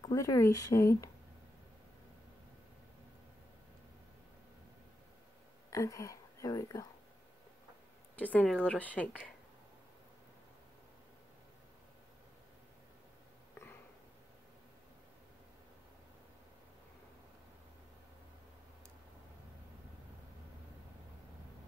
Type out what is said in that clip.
Glittery shade. Okay, there we go. Just needed a little shake.